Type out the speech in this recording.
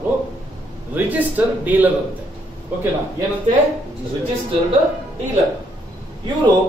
Registered dealer ಅಂತೆ, ಓಕೆನಾ? ಏನಂತೆ? Registered dealer. ಇವರು.